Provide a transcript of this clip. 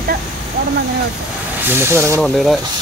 അവിടെ നിന്ന് അങ്ങനെ നിമിഷ നേരം കൊണ്ട് വണ്ടിയുടെ.